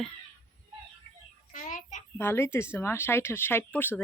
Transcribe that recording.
ভালোই তো হইছে মা, 60 60 পড়ছে।